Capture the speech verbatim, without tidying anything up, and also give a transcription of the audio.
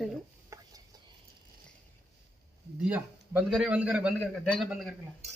दिया बंद करे बंद करे बंद कर दे बंद करके।